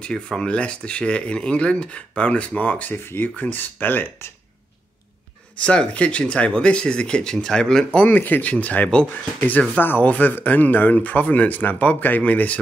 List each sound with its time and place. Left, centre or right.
0.0 s speech: centre
2.9 s speech: left
3.3 s speech: left
5.6 s speech: left
8.1 s speech: left